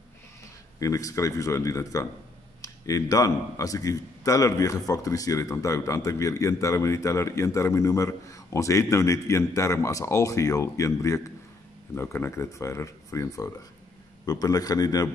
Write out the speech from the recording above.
En ek skryf hier so indien dit kan. En dan, as ek die teller weer gefaktoriseer het, onthou, dan het ek weer een term in die teller, een term in die noemer. Ons het nou net een term as 'n algeheel, een breek. En nou kan ek dit verder vereenvoudig. Hopelik gaan jy nou.